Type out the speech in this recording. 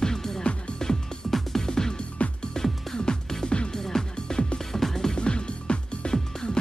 (no speech)